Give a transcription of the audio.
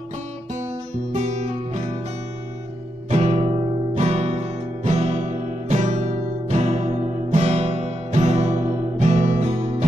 (no speech)